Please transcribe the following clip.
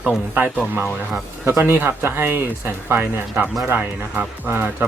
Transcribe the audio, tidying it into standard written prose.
ตรงใต้ตัวเมาส์นะครับ แล้วก็นี่ครับจะให้แสงไฟเนี่ยดับเมื่อไหร่นะครับว่าจะ